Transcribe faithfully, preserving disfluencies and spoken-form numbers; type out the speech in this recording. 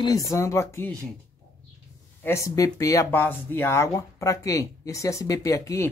Utilizando aqui, gente, S B P à base de água. Para quê? Esse S B P aqui.